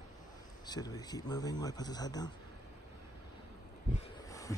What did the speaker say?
Should we keep moving while he puts his head down?